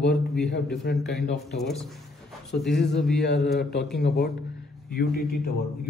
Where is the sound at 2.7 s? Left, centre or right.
Left.